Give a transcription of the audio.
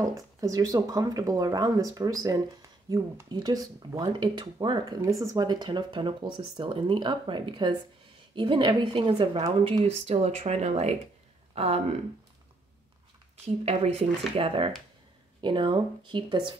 Because you're so comfortable around this person, you just want it to work. And this is why the Ten of Pentacles is still in the upright, because even everything is around you, you still are trying to like keep everything together, you know, keep this.